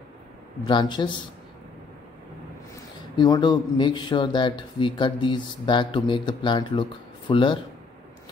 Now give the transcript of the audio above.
branches. We want to make sure that we cut these back to make the plant look fuller.